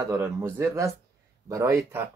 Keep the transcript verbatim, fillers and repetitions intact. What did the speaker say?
ندارن، مضر است برای.